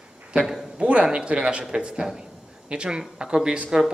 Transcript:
Tak búra niektoré naše predstavy. Niečom akoby skoro